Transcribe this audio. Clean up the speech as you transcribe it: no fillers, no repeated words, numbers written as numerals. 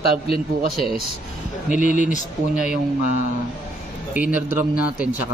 Tub clean po kasi is nililinis po niya yung inner drum natin tsaka